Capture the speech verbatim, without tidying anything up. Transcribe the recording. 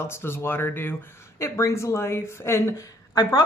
Else does water do? It brings life. And I brought